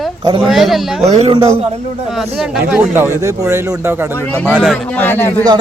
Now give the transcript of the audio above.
പുഴയിലുണ്ടാവും. അത് കണ്ടപ്പോ ഇതും ഉണ്ടാവും, ഇത് പുഴയിലും ഉണ്ടാവും, കടലിലുണ്ടാവും. മാലാന്. ഇത്.